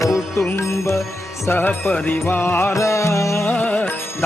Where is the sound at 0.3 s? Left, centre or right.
Left.